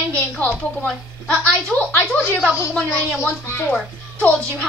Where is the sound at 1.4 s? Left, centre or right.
Centre.